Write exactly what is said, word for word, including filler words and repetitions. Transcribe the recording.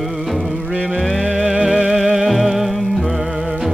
Remember.